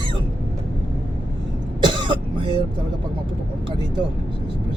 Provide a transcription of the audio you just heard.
Mahirap talaga pag maputok ka dito sa express.